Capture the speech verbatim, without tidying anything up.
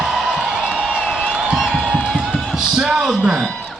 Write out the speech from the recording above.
Ще одне.